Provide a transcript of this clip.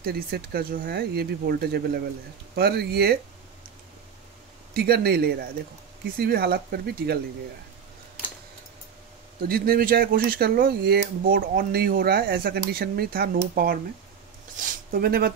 Reset का जो है ये भी वोल्टेज अवेलेबल है, पर ये ट्रिगर नहीं ले रहा है। देखो किसी भी हालत पर भी ट्रिगर नहीं ले रहा है। तो जितने भी चाहे कोशिश कर लो, ये बोर्ड ऑन नहीं हो रहा है, ऐसा कंडीशन में ही था, नो पावर में। तो मैंने बता।